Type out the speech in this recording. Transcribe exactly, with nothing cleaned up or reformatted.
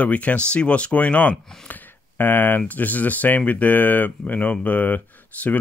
We can see what's going on. And this is the same with the, you know, the civil.